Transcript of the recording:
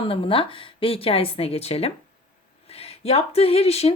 Anlamına ve hikayesine geçelim. Yaptığı her işin